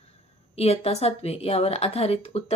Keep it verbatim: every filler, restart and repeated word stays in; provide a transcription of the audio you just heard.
इयत्ता सातवी यावर आधारित उत्तर.